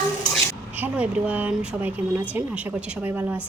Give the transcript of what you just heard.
Hello everyone, সবাই কেমন আছেন? আশা করছি সবাই ভালো আছেন।